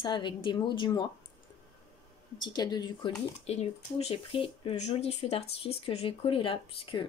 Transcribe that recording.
Ça avec des mots du mois. Petit cadeau du colis. Et du coup, j'ai pris le joli feu d'artifice que je vais coller là, puisque